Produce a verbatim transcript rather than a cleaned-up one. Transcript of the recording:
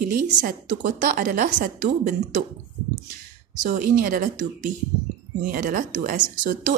Satu kotak adalah satu bentuk. So ini adalah two P. Ini adalah two S. So two